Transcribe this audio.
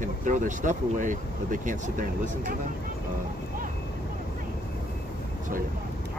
Can throw their stuff away, but they can't sit there and listen to them. So yeah.